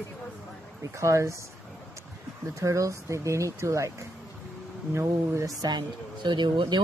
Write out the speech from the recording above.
Because the turtles, they need to like know the sand, so they